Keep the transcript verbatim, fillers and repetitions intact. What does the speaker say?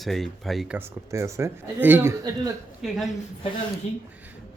সেই ভাই কাজ করতে আছে। এই এটা হলো কেক আমি ফেটার মেশিন।